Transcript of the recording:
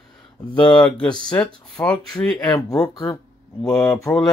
The Gazette, Fog Tree, and Broker Prolab.